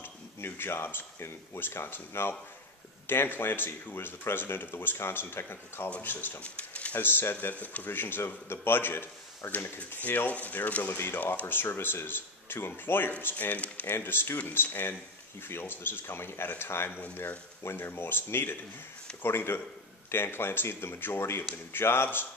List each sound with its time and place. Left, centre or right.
0.4 s speech: left
6.4 s a sound: left
7.0 s speech: left
7.9 s speech: left
9.4 s speech: left
9.8 s speech: left
13.8 s speech: left